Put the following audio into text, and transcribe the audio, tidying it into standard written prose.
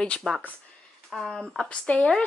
Box. Upstairs.